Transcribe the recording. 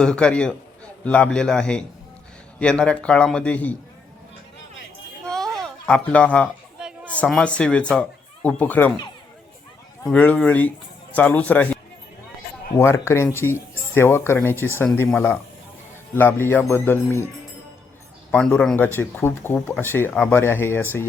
सहकार्य लाभलेलं आहे. येणाऱ्या काळामध्येही आपला हा समाजसेवेचा उपक्रम वेळोवेळी चालूच राहील. वारकऱ्यांची सेवा करण्याची संधी मला लाभली, याबद्दल मी पांडुरंगाचे खूप खूप असे आभारी आहे असे.